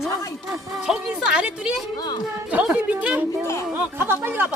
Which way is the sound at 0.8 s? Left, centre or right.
Centre.